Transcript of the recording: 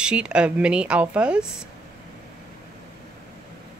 Sheet of mini alphas.